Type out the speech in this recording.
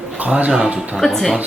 과자 좋다. 그치?